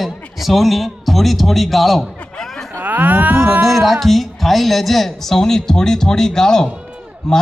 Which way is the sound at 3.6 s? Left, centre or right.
Centre.